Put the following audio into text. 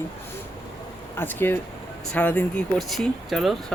আজকে সারাদিন কি করছি চলো।